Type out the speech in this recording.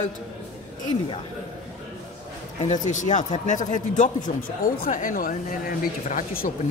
Uit India. En dat is, ja, het heeft net of het die dopjes om zijn ogen en een beetje wratjes op.